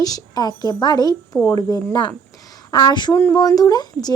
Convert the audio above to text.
একেবারেই পরবেন না। আসুন বন্ধুরা, যে।